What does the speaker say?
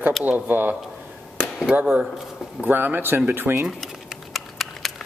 A couple of rubber grommets in between.